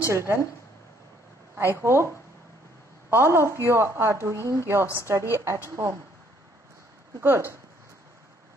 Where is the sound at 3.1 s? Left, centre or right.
Right.